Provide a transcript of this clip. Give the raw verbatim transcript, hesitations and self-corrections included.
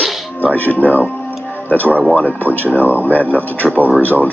I should know. That's where I wanted Punchinello, mad enough to trip over his own.